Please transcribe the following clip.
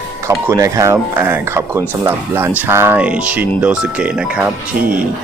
ขอบคุณนะครับขอบคุณสำหรับหลานชายชินโดสุเกะนะครับที่